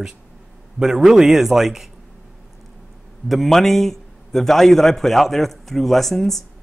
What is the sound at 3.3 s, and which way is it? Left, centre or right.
A man's voice, centre.